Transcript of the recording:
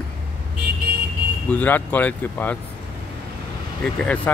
Gujarat college के पास एक ऐसा।